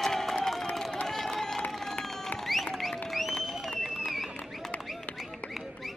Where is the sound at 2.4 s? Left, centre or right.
Centre.